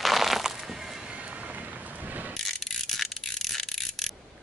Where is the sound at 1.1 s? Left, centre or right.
Right.